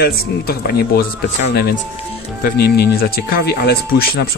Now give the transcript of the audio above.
No to chyba nie było za specjalne, więc pewnie mnie nie zaciekawi, ale spójrzcie na przykład.